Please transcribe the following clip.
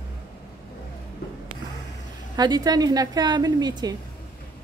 هذه تاني هنا كامل 200.